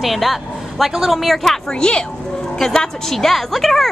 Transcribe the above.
Stand up like a little meerkat for you, because that's what she does. Look at her.